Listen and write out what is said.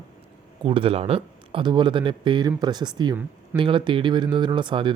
കൂടുതലാണ്. അതുപോലെ തന്നെ പേരും പ്രശസ്തിയും നിങ്ങളെ തേടി വരുന്നതിനുള്ള സാധ്യത.